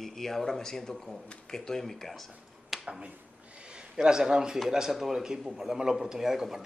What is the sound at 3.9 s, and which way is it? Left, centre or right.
A man's voice, centre.